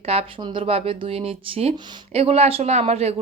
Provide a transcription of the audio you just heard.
Cup সুন্দরভাবে ধুয়ে নিচ্ছি। এগুলো আসলে আমার।